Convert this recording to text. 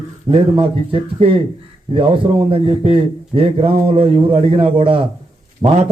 లేదు మాకు ఈ చర్చికి ఇది అవసరం ఉందని చెప్పి ఏ గ్రామంలో ఎవరు అడిగినా కూడా మాట.